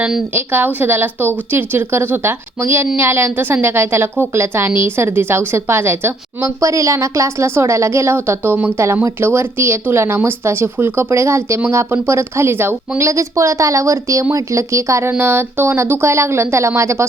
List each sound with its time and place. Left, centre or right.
0.3 s a woman's voice: right
6.4 s a woman's voice: right
13.1 s a woman's voice: right
15.2 s a woman's voice: right